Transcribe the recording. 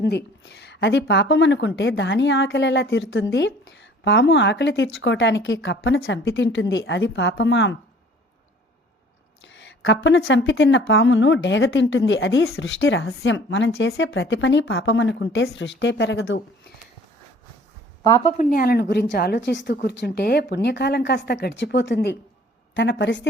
అది పాపమనుకుంటే దాని ఆకలి ఎలా తీరుతుంది? పాము ఆకలి తీర్చుకోవటానికి కప్పను చంపి తింటుంది. అది పాపమా? కప్పను చంపి తిన్న పామును డేగ తింటుంది. అది సృష్టి రహస్యం. మనం చేసే ప్రతి పని పాపమనుకుంటే సృష్టే పెరగదు. పాపపుణ్యాలను గురించి ఆలోచిస్తూ కూర్చుంటే పుణ్యకాలం కాస్త గడిచిపోతుంది. తన పరిస్థితి.